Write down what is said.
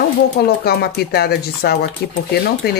Não vou colocar uma pitada de sal aqui, porque não tem